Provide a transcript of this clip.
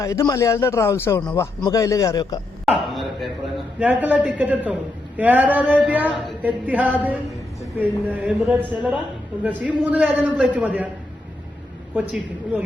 ഇത് മലയാളിന്റെ ട്രാവൽസ് ആവണോ? വാ, നമുക്ക് അതിൽ കയറി വെക്കാം. ഞങ്ങൾക്കുള്ള ടിക്കറ്റ് എടുത്തോളൂ. എയർ അറേബ്യ, എത്തിഹാദ്, പിന്നെ എമിറേറ്റ്സ് അല്ലടാ, എമിറേറ്റ്സ്. ഈ മൂന്നിലേതെങ്കിലും ഫ്ലൈറ്റ് മതിയാ കൊച്ചിക്ക്. ഒന്ന്.